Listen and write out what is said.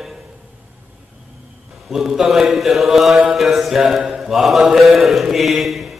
उत्तम इत्यनुवाक्यस्य वामदेव ऋषिः।